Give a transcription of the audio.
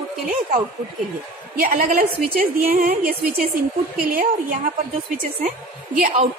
के लिए, एक आउटपुट के लिए। ये अलग अलग स्विचेस दिए हैं, ये स्विचेस इनपुट के लिए और यहाँ पर जो स्विचेस हैं ये आउटपुट।